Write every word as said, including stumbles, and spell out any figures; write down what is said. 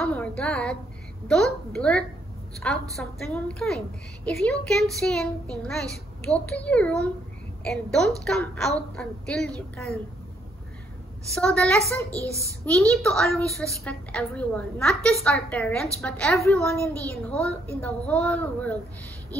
Or dad, don't blurt out something unkind. If you can't say anything nice, go to your room and don't come out until you can. So the lesson is, we need to always respect everyone, not just our parents, but everyone in the in whole in the whole world.